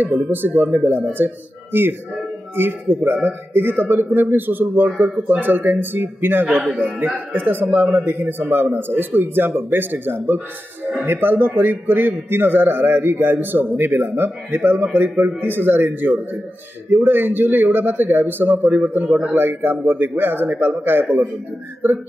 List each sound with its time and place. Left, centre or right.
0.3 s a man's voice: right
19.0 s a man's voice: centre
19.3 s a man's voice: right